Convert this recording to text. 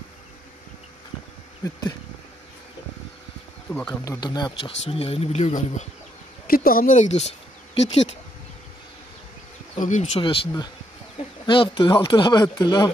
Bitti. Dur bakalım, dur dur ne yapacak? Suyun yerini biliyor galiba. Git bakalım nereye gidiyorsun? Git git. O 1,5 yaşında. Ne yaptı? Altına mı etti? Ne yaptı?